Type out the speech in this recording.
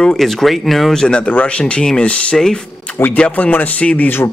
Is great news and that the Russian team is safe. We definitely want to see these.